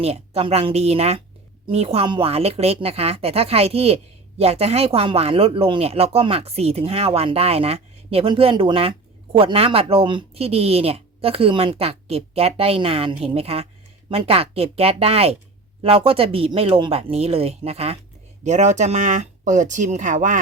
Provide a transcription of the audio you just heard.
เนี่ยกำลังดีนะ มีความหวานเล็กๆนะคะ แต่ถ้าใครที่อยากจะให้ความหวานลดลงเนี่ยเราก็หมัก 4-5 วันได้นะ เนี่ยเพื่อนๆดูนะ ขวดน้ำอัดลมที่ดีเนี่ยก็คือมันกักเก็บแก๊สได้นานเห็นไหมคะ มันกักเก็บแก๊สได้ เราก็จะบีบไม่ลงแบบนี้เลยนะคะ เดี๋ยวเราจะมาเปิดชิมค่ะว่า